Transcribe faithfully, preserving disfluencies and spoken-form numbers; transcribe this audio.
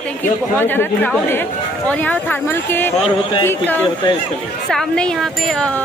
कि बहुत ज़्यादा क्राउड है और यहाँ थर्मल के ठीक सामने यहाँ पे।